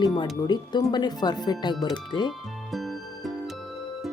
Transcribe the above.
ಮಾಡಿ ನೋಡಿ, ತುಂಬಾ ಪರ್ಫೆಕ್ಟಾಗಿ ಬರುತ್ತೆ.